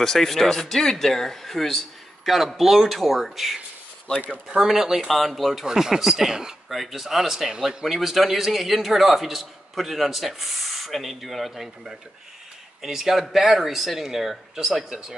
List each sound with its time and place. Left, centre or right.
0.0 s a man's voice: centre
4.6 s a man's voice: centre